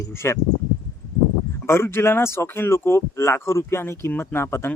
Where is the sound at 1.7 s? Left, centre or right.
Left.